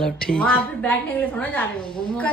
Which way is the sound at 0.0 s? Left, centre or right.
Centre.